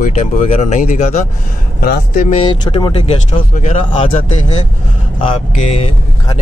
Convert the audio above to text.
कोई टेम्पो वगैरह नहीं दिखा था। रास्ते में छोटे मोटे गेस्ट हाउस वगैरह आ जाते हैं आपके खाने।